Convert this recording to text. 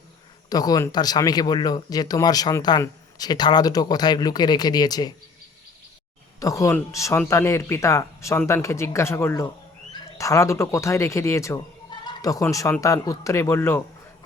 তখন তার স্বামীকে বলল যে তোমার সন্তান সেই থালা দুটো কোথায় লুকিয়ে রেখে দিয়েছে। তখন সন্তানের পিতা সন্তানকে জিজ্ঞাসা করলো, থালা দুটো কোথায় রেখে দিয়েছো? তখন সন্তান উত্তরে বলল।